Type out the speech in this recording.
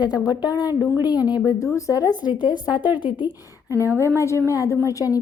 હતા વટાણા, ડુંગળી અને એ બધું સરસ રીતે સાતળતી હતી. અને હવે એમાં જે મેં આદુ મરચાંની